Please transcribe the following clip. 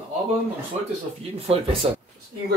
Aber man sollte es auf jeden Fall wässern. Das Ingwer